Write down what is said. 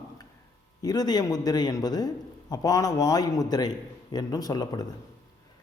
இருதய முத்திரை என்பது அபான வாயு முத்திரை என்றும் சொல்லப்படுது.